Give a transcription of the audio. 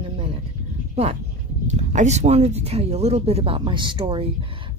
In a minute. But I just wanted to tell you a little bit about my story.